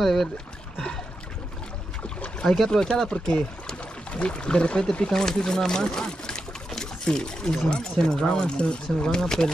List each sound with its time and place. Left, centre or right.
0.0 s speech: centre
2.4 s speech: centre
2.7 s speech: centre
5.1 s speech: centre
6.7 s pour: centre
7.7 s speech: centre